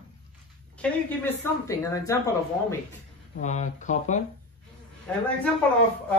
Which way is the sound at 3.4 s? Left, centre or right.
Left.